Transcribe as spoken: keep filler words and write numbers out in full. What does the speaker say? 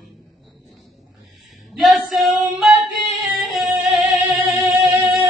دیس امتی۔